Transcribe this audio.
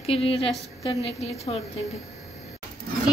के लिए रेस्ट करने के लिए छोड़ देंगे।